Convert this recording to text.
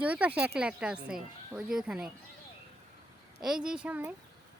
ওই পাশে একলা একটা আছে, ওই যে ওইখানে, এই যে সামনে।